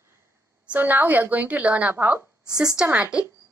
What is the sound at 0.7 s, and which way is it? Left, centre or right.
A woman's voice, right.